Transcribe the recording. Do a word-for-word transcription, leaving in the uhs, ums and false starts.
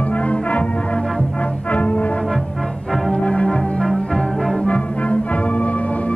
(no speech)